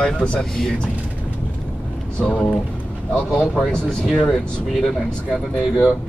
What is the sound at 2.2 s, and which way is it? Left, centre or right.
Speech, centre.